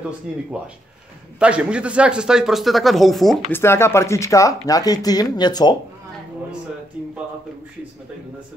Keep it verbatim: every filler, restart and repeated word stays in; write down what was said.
Liptovský Mikuláš. Takže můžete si nějak představit, proč jste takhle v houfu, vy jste nějaká partička, nějaký tým, něco? Se tým pana Průši, jsme tady donesli.